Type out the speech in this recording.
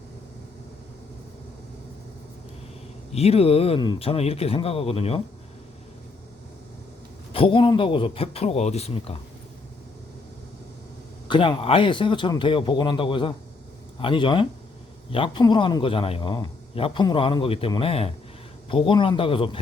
일은 저는 이렇게 생각하거든요. 복원한다고 해서 100%가 어디 있습니까? 그냥 아예 새 것처럼 돼요, 복원한다고 해서? 아니죠. 약품으로 하는 거잖아요. 약품으로 하는 거기 때문에 복원을 한다고 해서